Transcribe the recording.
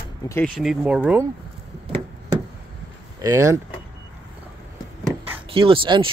in case you need more room. And keyless entry.